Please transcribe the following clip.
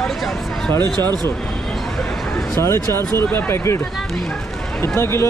450। 450 रुपया पैकेट। कितना किलो?